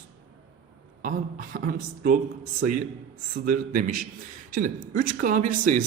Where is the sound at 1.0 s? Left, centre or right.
Right.